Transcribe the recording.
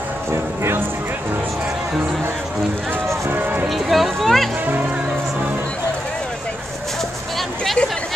Are you going for it? But I'm dressed so.